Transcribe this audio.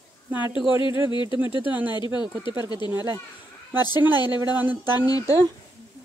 നാട്ടുകോഴിയുടെ വീട്ടുമുറ്റത്ത് വന്ന് അരി കൊത്തിപ്പെറുക്കി തിന്നും അല്ലേ? വർഷങ്ങളായില്ലേ ഇവിടെ വന്ന് തങ്ങിയിട്ട്.